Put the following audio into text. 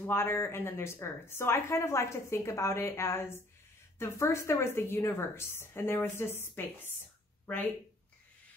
Water, and then there's earth. So I kind of like to think about it as the first there was the universe and there was just space, right?